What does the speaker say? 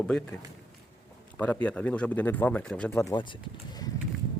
Робити парапет, а він вже буде не 2 метри, а вже 2,20.